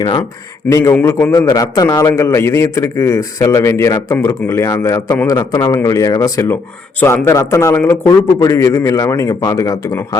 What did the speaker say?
நீங்கள் உங்களுக்கு வந்து அந்த ரத்த நாளங்களில் இதயத்திற்கு செல்ல வேண்டிய ரத்தம் இருக்குங்க இல்லையா, அந்த ரத்தம் வந்து ரத்த நாளங்கள் வழியாக தான் செல்லும். ஸோ அந்த ரத்த நாளங்களில் கொழுப்பு படிவு எதுவும் இல்லாமல் நீங்கள் பாதுகாத்துக்கணும்.